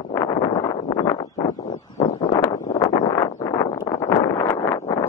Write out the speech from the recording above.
(no speech)